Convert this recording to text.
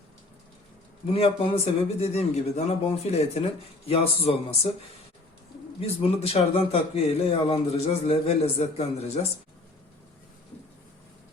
Bunu yapmamın sebebi dediğim gibi dana bonfile etinin yağsız olması. Biz bunu dışarıdan takviye ile yağlandıracağız ve lezzetlendireceğiz.